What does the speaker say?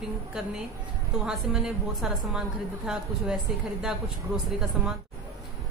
करने, तो वहाँ से मैंने बहुत सारा सामान खरीदा था, कुछ वैसे खरीदा, कुछ ग्रोसरी का सामान।